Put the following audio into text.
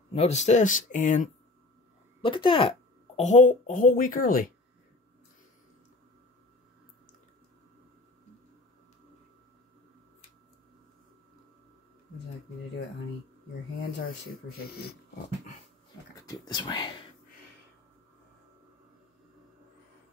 Notice this, and look at that. A whole week early. Would you like me to do it, honey? Your hands are super shaky. Oh, okay. I could do it this way.